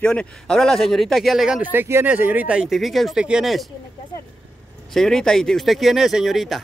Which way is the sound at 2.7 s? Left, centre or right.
Centre.